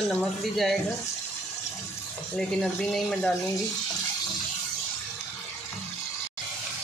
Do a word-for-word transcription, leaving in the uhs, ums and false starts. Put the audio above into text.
नमक भी जाएगा, लेकिन अभी नहीं मैं डालूँगी।